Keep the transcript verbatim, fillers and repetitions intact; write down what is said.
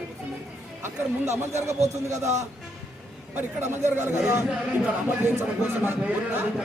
అక్కడ ముందు అమలు జరగబోతుంది కదా, మరి ఇక్కడ అమలు జరగాలి కదా. ఇక్కడ అమలు చేయించడం కోసమే మొన్న.